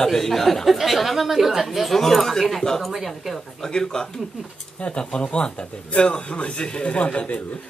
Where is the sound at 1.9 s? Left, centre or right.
Centre.